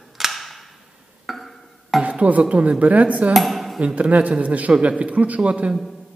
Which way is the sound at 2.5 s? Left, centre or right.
Right.